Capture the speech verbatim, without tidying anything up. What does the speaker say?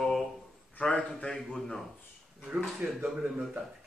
Try to take good notes. Róbcie dobre notatki.